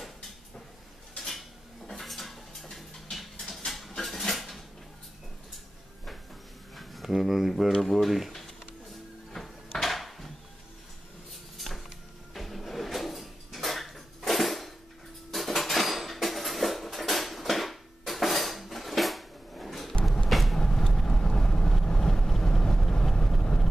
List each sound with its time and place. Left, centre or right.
1.1 s cutlery: centre
1.9 s mechanisms: centre
4.0 s dishes: centre
6.7 s speech: centre
9.8 s a sound: centre
11.5 s a sound: centre
12.4 s drawer open or close: centre
15.3 s dishes: centre
20.2 s vehicle: centre
20.5 s boat: centre
23.3 s vehicle: centre